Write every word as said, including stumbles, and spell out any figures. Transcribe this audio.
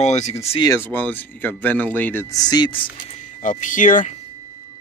As you can see, as well as you got ventilated seats up here.